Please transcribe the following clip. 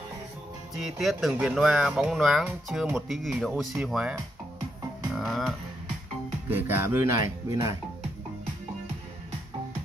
Chi tiết từng viền loa bóng loáng, chưa một tí gì là oxy hóa. Đó. Kể cả bên này, bên này.